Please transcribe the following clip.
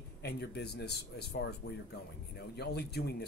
and your business as far as where you're going. You know, you're only doing this.